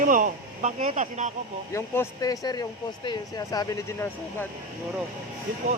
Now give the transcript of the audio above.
Mo, bangketa, sinakop mo. Yung poste, sir, yung poste, yung sinasabi ni General Sukat, siguro. Yung po,